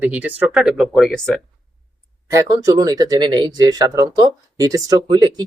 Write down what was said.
Hit স্ট্রোকটা develop করে গেছে। এখন চলুন এটা জেনে নেই যে সাধারণত হিট স্ট্রোক হইলে কি।